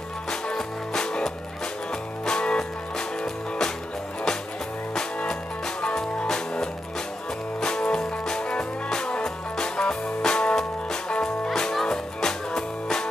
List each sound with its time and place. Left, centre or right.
0.3 s music: centre
4.9 s music: centre